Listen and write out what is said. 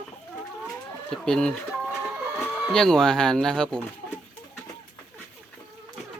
จะเป็น เลี้ยงหัวอาหารนะครับผม